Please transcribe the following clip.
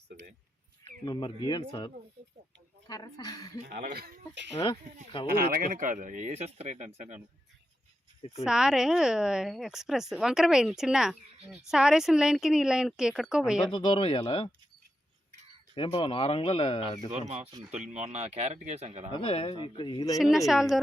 వస్తుంది. నువ్వు మరి గీయండి సార్. అలాగే. ఆ? కళ్ళు అలాగని కాదు, వేసేస్తారు ఏంటని సరే అనుకో. ఇక్కడ. సారే ఎక్స్ప్రెస్ వంకర పోయింది చిన్న. సారేసిన లైన్కి నీ లైన్కి ఎక్కడికో పోయావు. అంతంత దూరం వేయాలా? ఏం పవన్, 6 అంగుళాల అంత దూరం అవసరం లేదు. తొలి మొన్న క్యారెట్ వేసాం కదా. అదే ఇక్కడ ఈ లైన్. చిన్న చాలా దూరం.